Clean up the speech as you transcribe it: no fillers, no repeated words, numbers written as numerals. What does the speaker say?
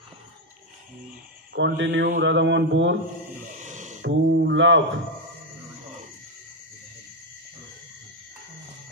Continue Radhamohanpur, 2 love.